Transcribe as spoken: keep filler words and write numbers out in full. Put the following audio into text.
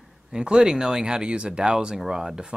including knowing how to use a dowsing rod to find